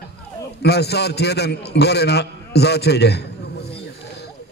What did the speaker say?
Na start 1 gore na začelje.